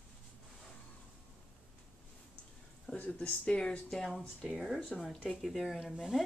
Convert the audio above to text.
Those are the stairs downstairs. I'm going to take you there in a minute.